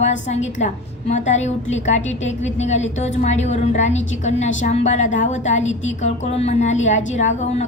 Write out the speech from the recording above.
सांगितला. म्हातारी उठली. काठी टेकवीत निघाली. तोच माडीवरून राणीची कन्या श्यामबाला धावत आली. ती कळकळून म्हणाली, आजी, रागावू नका.